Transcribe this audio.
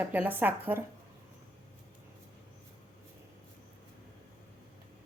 आपल्याला साखर.